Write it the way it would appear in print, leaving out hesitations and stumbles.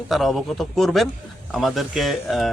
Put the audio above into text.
তারা অবগত করবেন আমাদেরকে।